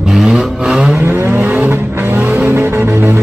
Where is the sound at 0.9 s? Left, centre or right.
Right.